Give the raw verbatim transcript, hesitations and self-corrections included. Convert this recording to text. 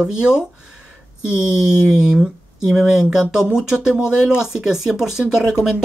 Bío. Y, y me, me encantó mucho este modelo, así que cien por ciento recomendado.